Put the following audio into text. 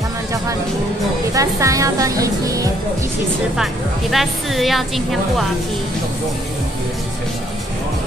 他们交换礼物，礼拜三要跟 ET 一起吃饭，礼拜四要今天布瓦皮。